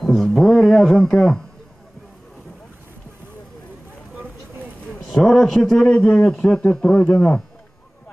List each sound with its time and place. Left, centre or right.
0.0 s music: centre
5.1 s speech: centre